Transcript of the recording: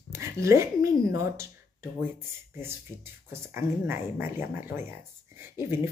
Let me not do it this video because anginayo imali yama-lawyers, even if.